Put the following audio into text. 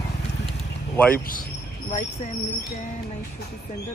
Wipes. Wipes हैं, milk है, nice center.